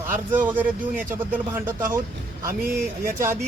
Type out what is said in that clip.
अर्ज वगैरे देऊन याच्याबद्दल भांडत आहोत. आम्ही याच्या आधी.